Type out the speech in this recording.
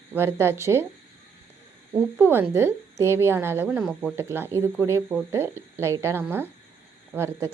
வறுத்தாச்சு. உப்பு வந்து தேவையான அளவு நம்ம போட்டுக்கலாம். இது கூட போட்டு லைட்டாக நம்ம வறுத்துக்கலாம்.